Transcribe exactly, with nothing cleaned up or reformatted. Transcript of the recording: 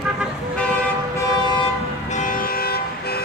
(no speech)